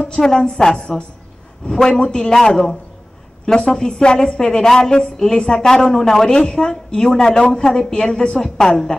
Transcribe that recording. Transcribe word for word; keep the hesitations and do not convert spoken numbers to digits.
Ocho lanzazos. Fue mutilado. Los oficiales federales le sacaron una oreja y una lonja de piel de su espalda.